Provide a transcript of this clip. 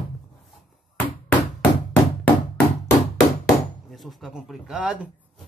Começou a ficar complicado.